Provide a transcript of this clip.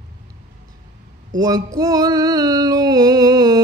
وكل.